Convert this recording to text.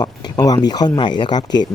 มาวาง beacon ใหม่แล้วก็อัปเกรด